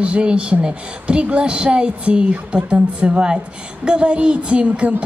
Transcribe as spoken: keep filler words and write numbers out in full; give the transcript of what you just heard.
Женщины, приглашайте их потанцевать, говорите им комплименты.